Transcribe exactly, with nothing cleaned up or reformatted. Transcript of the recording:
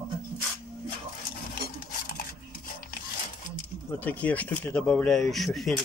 Вот такие штуки добавляю еще.